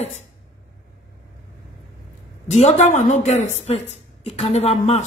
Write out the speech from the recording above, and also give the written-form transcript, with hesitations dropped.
The other one no get respect. It can never match.